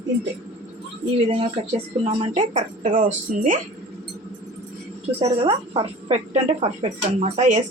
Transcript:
ఇంతే, ఈ విధంగా కట్ చేసుకున్నామంటే కరెక్ట్గా వస్తుంది. చూసారు కదా, పర్ఫెక్ట్ అంటే పర్ఫెక్ట్ అనమాట. ఎస్.